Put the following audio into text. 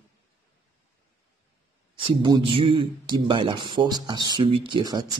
Se Bondye ki bay la force à celui qui est fatigué.